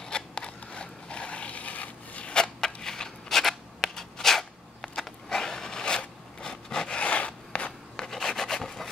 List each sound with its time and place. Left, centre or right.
0.0 s a sound: centre
2.3 s scissors: centre
7.0 s filing: left
7.9 s rub: centre